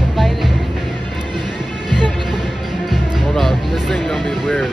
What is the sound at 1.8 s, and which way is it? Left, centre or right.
Music, centre.